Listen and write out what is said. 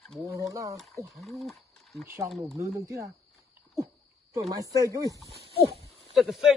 បួរត់ណាអូហើយខ្យល់នៅលើនឹងទៀតអាអូជួយម៉ែសេកអើយអូតែសេក។